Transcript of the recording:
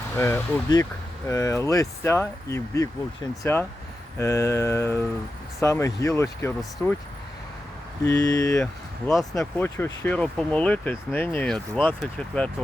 У бік листя і в бік Вовчинця саме гілочки ростуть. І, власне, хочу щиро помолитись нині, 24.